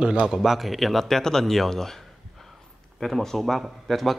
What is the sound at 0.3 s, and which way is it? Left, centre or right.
Speech, centre.